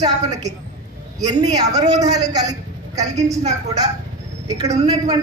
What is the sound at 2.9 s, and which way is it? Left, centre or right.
Speech, right.